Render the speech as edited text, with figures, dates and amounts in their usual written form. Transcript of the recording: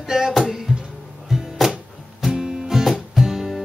That we.